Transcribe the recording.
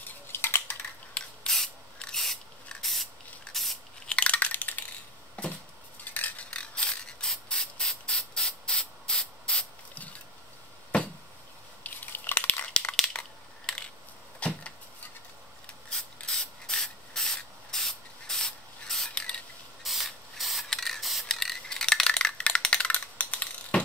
(no speech)